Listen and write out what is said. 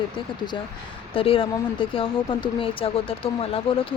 येते का तुझ्या? तरी रमा म्हणते की अहो, पण तुम्ही याच्या अगोदर तो मला बोलत.